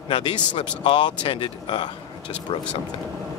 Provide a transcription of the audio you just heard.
Now these slips all tended, I just broke something.